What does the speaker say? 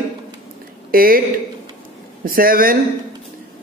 8 7।